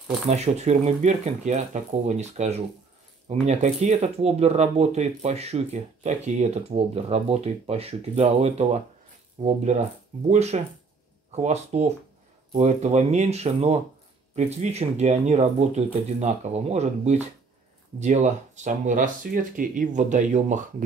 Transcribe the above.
Вот насчет фирмы Беркинг я такого не скажу. У меня как и этот воблер работает по щуке, так и этот воблер работает по щуке. Да, у этого воблера больше хвостов, у этого меньше, но при твичинге они работают одинаково. Может быть, дело в самой расцветке и в водоемах,